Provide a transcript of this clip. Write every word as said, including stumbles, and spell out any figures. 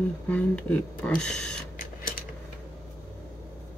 Find a brush.